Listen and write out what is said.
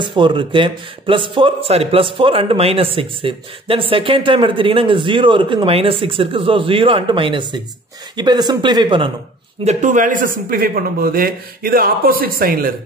4 இருக்கு, plus 4, sorry, plus 4 and minus 6. Then second time எடுத்துட்டீங்கன்னா இங்கே 0 இருக்கு, இங்கே மைனஸ் 6 இருக்கு. So 0 and minus 6. இப்போ இதை சிம்பிளிஃபை பண்ணணும். இந்த டூ வேல்யூஸை சிம்பிளிஃபை பண்ணும்போது இது ஆப்போசிட் சைன்ல இருக்கு.